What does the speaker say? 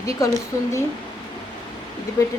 ఇది కలుస్తుంది. ఇది పెట్టి.